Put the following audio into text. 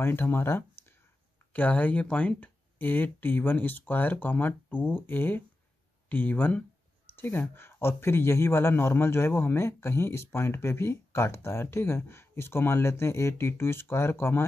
Point हमारा क्या है, ये point a t1 square comma 2 a t1, ठीक है। और फिर यही वाला नॉर्मल जो है वो हमें कहीं इस पॉइंट पे भी काटता है, ठीक है। इसको मान लेते हैं a t2 square comma।